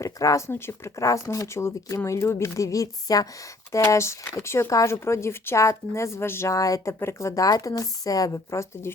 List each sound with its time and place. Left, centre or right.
0.0 s speech: left
0.5 s speech: left
6.5 s speech: left